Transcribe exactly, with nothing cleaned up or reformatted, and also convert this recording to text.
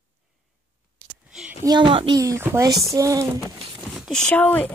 Y'all might be requesting to show it.